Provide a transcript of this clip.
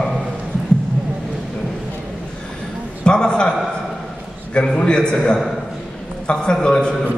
פעם אחת גנבו לי הצגה. אף אחד לא אוהב.